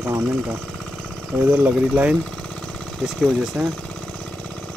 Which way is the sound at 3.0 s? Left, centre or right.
Centre.